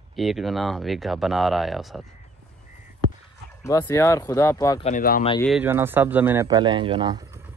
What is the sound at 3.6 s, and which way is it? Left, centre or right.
Speech, centre.